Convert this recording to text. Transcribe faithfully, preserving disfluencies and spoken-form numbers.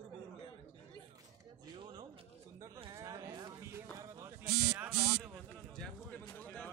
जियो no सुंदर तो है जयपुर के बंदों का।